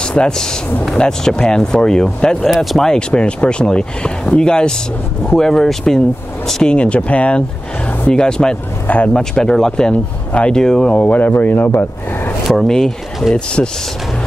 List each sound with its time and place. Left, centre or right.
0.0 s speech: centre
2.5 s speech: centre
2.8 s speech: centre
6.7 s speech: left
8.8 s speech: left
9.1 s speech: centre; by 11.8 s left
12.4 s speech: centre